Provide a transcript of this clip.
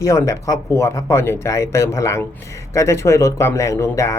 ที่ยวแบบครอบครัวพักผ่อนหย่อนใจเติมพลัง ก็จะช่วยลดความแรงดวงดาว